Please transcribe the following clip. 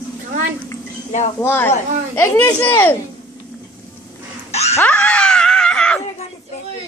Come on. No. One. Ignition! Ah! I've never gone to space.